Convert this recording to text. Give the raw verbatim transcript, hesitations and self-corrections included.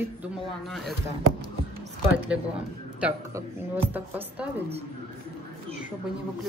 Думала, она это, спать легла. Так, как вас так поставить, чтобы не выключать.